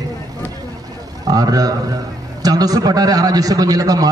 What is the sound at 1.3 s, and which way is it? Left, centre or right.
A man's voice, right.